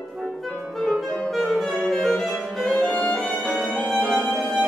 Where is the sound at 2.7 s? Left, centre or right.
Centre.